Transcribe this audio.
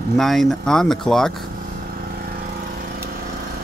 9 on the clock.